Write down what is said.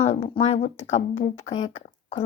Має бути така бубка, як.